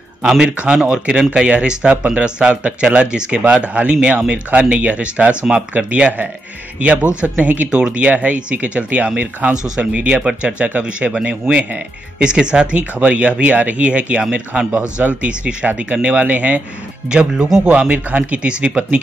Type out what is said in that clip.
आमिर खान और किरण का यह रिश्ता 15 साल तक चला, जिसके बाद हाल ही में आमिर खान ने यह रिश्ता समाप्त कर दिया है या बोल सकते हैं कि तोड़ दिया है। इसी के चलते आमिर खान सोशल मीडिया पर चर्चा का विषय बने हुए हैं। इसके साथ ही खबर यह भी आ रही है कि आमिर खान बहुत जल्द तीसरी शादी करने वाले हैं। जब लोगों को आमिर खान की तीसरी पत्नी